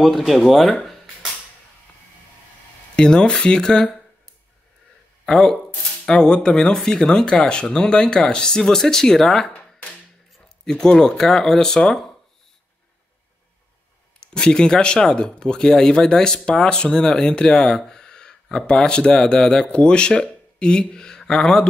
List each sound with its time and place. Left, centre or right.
0.0 s speech: centre
3.0 s speech: centre
5.2 s speech: centre
9.5 s a sound: left
10.6 s speech: centre
14.2 s speech: centre